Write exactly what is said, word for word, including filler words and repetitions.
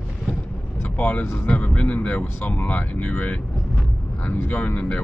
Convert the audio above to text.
Tapales has never been in there with someone like Inoue, and he's going in there.